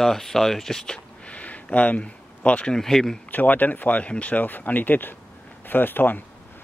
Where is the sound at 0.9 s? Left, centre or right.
Left.